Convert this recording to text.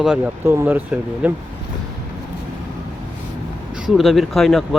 Yaptı, onları söyleyelim. Şurada bir kaynak var.